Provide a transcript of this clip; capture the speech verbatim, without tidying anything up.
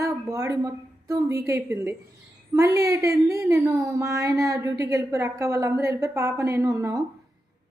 Body మొత్తం week అయిపోయింది. మళ్ళీ ఏంటైంది, నేను మా ఆయన డ్యూటీకి వెళ్ళిపోయారు, అక్క వాళ్ళందరూ వెళ్ళిపోయారు, పాప నేను ఉన్నాం.